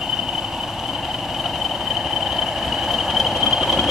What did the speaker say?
(no speech)